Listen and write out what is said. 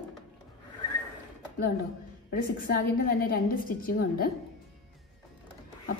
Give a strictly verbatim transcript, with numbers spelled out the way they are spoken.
ഇതുണ്ടോ, ഇവിടെ സിക്സ് ആഗിന്റെ തന്നെ രണ്ട് സ്റ്റിച്ചിങ് ഉണ്ട്. അപ്പോൾ